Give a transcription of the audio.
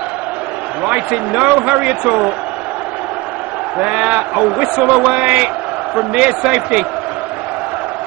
Wright in no hurry at all. They're a whistle away from near safety.